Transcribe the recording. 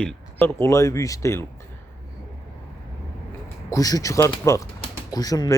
Kolay bir iş değil. Kuşu çıkartmak, kuşun